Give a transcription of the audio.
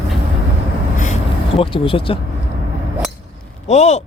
호박지 보셨죠? 어!